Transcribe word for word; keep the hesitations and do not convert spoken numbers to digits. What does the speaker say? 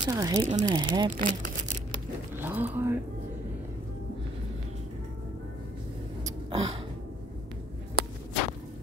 I hate when that happens. Lord. Oh.